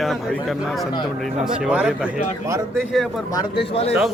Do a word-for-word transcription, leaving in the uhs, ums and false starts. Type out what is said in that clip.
भाविकांना, संत मंडळींना सेवा देत आहेत. भारत देश है, पर भारत देश वाले.